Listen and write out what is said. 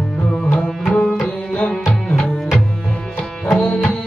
हाम्रो मिलन। हरि।